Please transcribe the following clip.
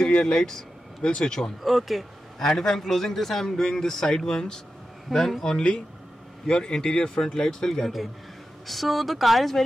Rear lights will switch on. Okay. And if I'm closing this, I'm doing this side ones, then only your interior front lights will get on. So the car is very